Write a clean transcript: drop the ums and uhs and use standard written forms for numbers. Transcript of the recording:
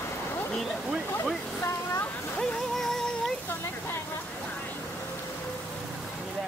มีแหละอุ้ยอุ้ย แซงแล้ว เฮ้ยเฮ้ยเฮ้ยเฮ้ยเฮ้ย ตัวเล็กแซงแล้ว มีแรง